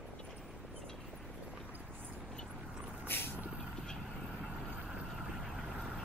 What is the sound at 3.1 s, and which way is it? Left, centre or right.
Vehicle, left.